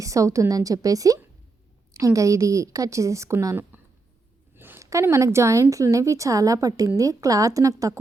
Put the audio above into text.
Miss అవుతుందని చెప్పేసి ఇంకా ఇది కట్ చేసేసుకున్నాను. కానీ మనకు జాయింట్లు అనేవి చాలా పట్టింది. క్లాత్ నాకు తక్కువ.